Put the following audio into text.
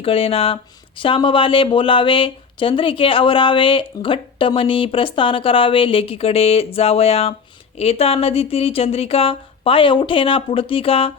कळेना. श्यामबाले बोलावे, चंद्रिके आवरावे, घट्ट मनी प्रस्थान करावे, लेकीकडे जावया. येता नदी तीरी चंद्रिका, पाय उठेना पुढतिका.